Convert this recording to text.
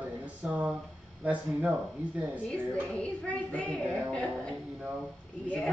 And this song lets me know he's there in spirit. He's right He's looking there. down on me, you know. He's Yeah.